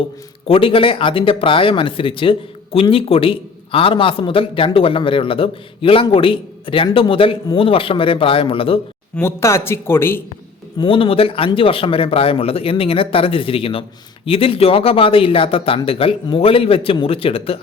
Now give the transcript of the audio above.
കൊടികളെ അതിന്റെ പ്രായമനുസരിച്ച് കുഞ്ഞിക്കൊടി 6 മാസം മുതൽ 2 കൊല്ലം വരെയുള്ളത്, ഇളംകൊടി 2 മുതൽ 3 വർഷം വരെ പ്രായമുള്ളത്, മുത്താച്ചിക്കൊടി 3 മുതൽ 5 വർഷം വരെ പ്രായമുള്ളത് എന്നിങ്ങനെ തരംതിരിച്ചിരിക്കുന്നു. ഇതിൽ രോഗബാധയില്ലാത്ത തണ്ടുകൾ മുകളിൽ വെച്ച് മുറിച്ചെടുത്ത്